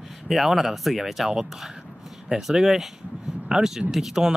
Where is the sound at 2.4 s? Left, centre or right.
Centre.